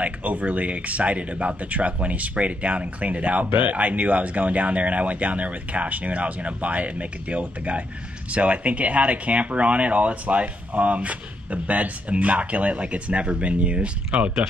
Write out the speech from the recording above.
Like overly excited about the truck when he sprayed it down and cleaned it out. But I knew I was going down there, and I went down there with cash, knew I was gonna buy it and make a deal with the guy. So I think it had a camper on it all its life. The bed's immaculate, like it's never been used. Oh, definitely.